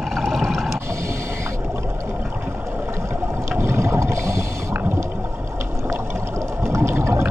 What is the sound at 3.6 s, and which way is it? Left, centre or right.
Boat, right.